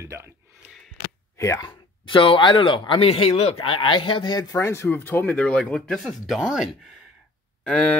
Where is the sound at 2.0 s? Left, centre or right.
Left.